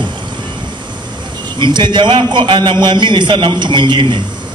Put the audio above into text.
Mteja wako anamwamini sana mtu mwingine.